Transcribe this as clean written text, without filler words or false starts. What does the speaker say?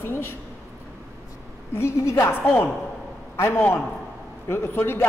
Fins. Ligar, on. I'm on. Eu estou ligado.